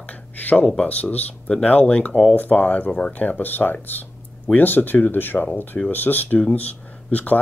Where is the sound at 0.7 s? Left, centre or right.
Left.